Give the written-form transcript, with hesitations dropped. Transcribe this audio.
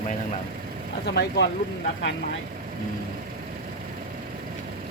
ไม้ทั้งหลัง สมัยก่อนรุ่นอาคารไม้ อืม